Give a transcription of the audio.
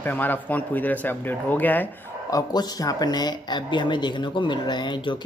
पे हमारा फ़ोन पूरी तरह से अपडेट हो गया है और कुछ यहाँ पे नए ऐप भी हमें देखने को मिल रहे हैं जो कि।